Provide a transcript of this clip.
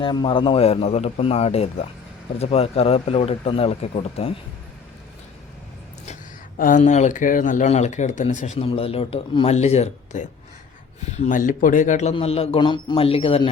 ഞാൻ മറന്നു പോയായിരുന്നു, അതുകൊണ്ട് ഇപ്പം ആഡ് ചെയ്തതാണ്. കുറച്ച് കറിവേപ്പില കൂടി ഇട്ടൊന്ന് ഇളക്കി കൊടുത്തേ. അതൊന്ന് നല്ലോണം ഇളക്കി എടുത്തതിന് ശേഷം നമ്മളതിലോട്ട് മല്ലി ചേർത്ത്. മല്ലിപ്പൊടിയെക്കാട്ടിലും നല്ല ഗുണം മല്ലിക്ക് തന്നെ.